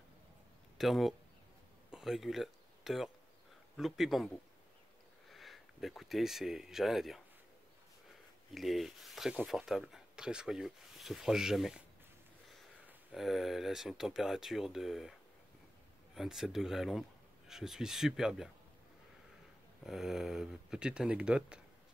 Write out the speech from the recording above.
Thermorégulateur Loopy Bamboo. Bah écoutez, j'ai rien à dire. Il est très confortable, très soyeux, il se froisse jamais. Là, c'est une température de 27 degrés à l'ombre. Je suis super bien. Petite anecdote.